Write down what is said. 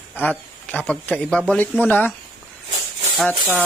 At kapag ka ibabalik mo na at